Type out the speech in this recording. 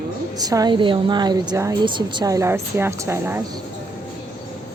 Çay reyonu ayrıca. Yeşil çaylar, siyah çaylar.